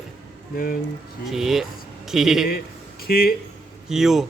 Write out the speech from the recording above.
หนึ่ง ขีขี คี ฮิว